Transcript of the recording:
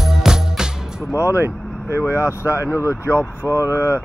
Good morning. Here we are starting another job for